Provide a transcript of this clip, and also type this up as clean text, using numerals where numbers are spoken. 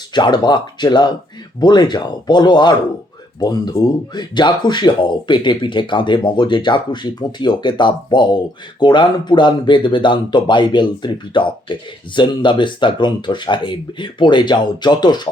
চার্বাক চেলা, বলে যাও, বলো আরো। বন্ধু, যা খুশি হও, পেটে পিঠে কাঁধে মগজে যা খুশি পুঁথি ও কেতাব বও, কোরআন পুরাণ বেদ বেদান্ত বাইবেল ত্রিপিটক জেন্দাবেস্তা গ্রন্থ সাহেব, পড়ে যাও যত।